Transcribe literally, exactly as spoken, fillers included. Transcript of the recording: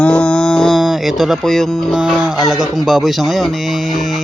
Ah, ito na po yung ah, alaga kong baboy sa ngayon. Eh,